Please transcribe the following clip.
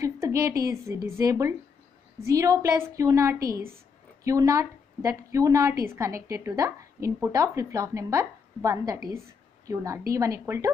Fifth gate is disabled. 0 plus Q0 is Q0. That Q0 is connected to the input of flip-flop number 1, that is Q0, D1 equal to